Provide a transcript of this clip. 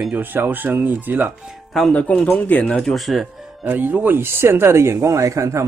就销声匿迹了。他们的共通点呢，就是，如果以现在的眼光来看，他们。